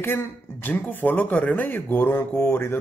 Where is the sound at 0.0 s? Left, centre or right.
Left.